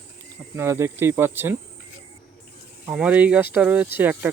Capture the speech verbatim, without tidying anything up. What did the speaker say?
আপনারা দেখতেই পাচ্ছেন। আমার এই গাছটা রয়েছে একটা।